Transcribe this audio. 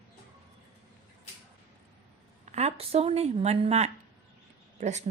આપ સૌને મનમાં પ્રશ્ન.